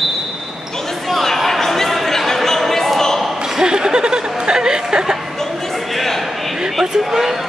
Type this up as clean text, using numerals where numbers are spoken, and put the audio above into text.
Don't listen to that. Don't listen to that. There's no whistle. Don't listen to that. What's his name?